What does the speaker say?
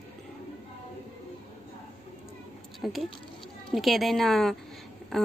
Okay, మీకు ఏదైనా.